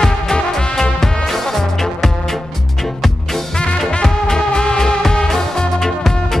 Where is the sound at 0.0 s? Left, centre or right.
Left.